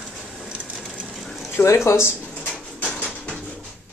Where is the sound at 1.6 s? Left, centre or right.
Left.